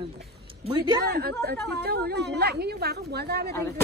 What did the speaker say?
Mới biết. Thịt trâu ở trong tủ lạnh nhưng bà không bỏ ra.